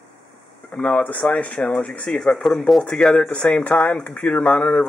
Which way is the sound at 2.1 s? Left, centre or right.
Centre.